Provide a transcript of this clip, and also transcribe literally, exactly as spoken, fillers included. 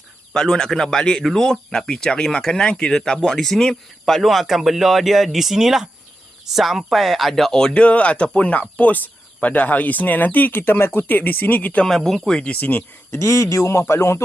Pak Long nak kena balik dulu, nak pergi cari makanan, kita tabur di sini. Pak Long akan bela dia di sinilah. Sampai ada order ataupun nak post pada hari Isnin nanti, kita mai kutip di sini, kita mai bungkus di sini. Jadi di rumah Pak Long tu.